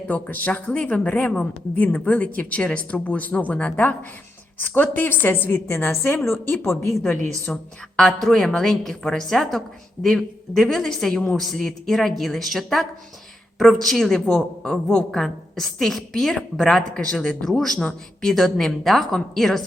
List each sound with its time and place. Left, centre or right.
0.1 s a woman's voice: left
7.4 s a woman's voice: centre